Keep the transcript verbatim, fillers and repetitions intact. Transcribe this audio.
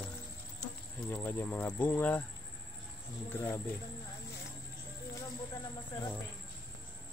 Ayan yung kanyang mga bunga. Oh, grabe. Ito yung rambutan na masarap eh.